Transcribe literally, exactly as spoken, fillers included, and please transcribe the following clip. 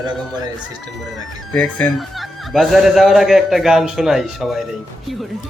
এরকম মানে সিস্টেম করে রাখে। দেখছেন। বাজারে যাওয়ার আগে একটা গান শোনাই সবাই।